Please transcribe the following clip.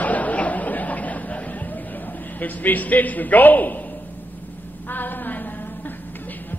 Looks to be stitched with gold. Aye, my love.